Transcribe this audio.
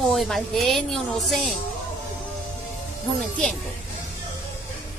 O de mal genio, no sé. No entiendo.